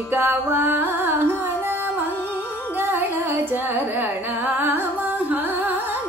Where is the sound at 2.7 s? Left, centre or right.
Right.